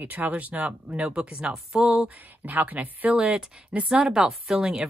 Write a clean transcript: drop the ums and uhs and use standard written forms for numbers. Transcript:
Traveler's Notebook is not full, and how can I fill it? And it's not about filling